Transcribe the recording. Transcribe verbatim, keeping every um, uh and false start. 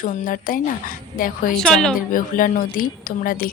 সুন্দর, তাই না? দেখো, এই যে আমাদের বেহুলা নদী, তোমরা।